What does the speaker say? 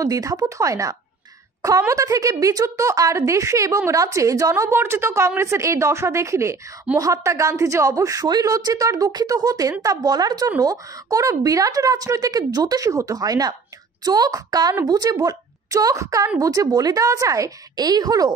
দ্বিধাবোধ হয় না। ক্ষমতা থেকে বিচ্যুত আর দেশে এবং রাজ্যে জনবর্জিত কংগ্রেসের এই দশা দেখিলে মহাত্মা গান্ধী যে অবশ্যই লজ্জিত আর দুঃখিত হতেন তা বলার জন্য কোনো বিরাট রাজনৈতিক জ্যোতিষী হতে হয় না। চোখ কান বুজে বলে দেওয়া যায়, এই হলো।